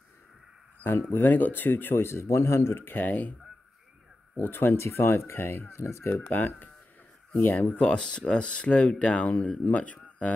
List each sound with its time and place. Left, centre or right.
1.1 s speech: left
2.2 s a man's voice: left
2.8 s speech: left
4.4 s speech: left
4.8 s speech: left
5.4 s speech: left
5.7 s speech: left
6.3 s speech: left
7.8 s speech: centre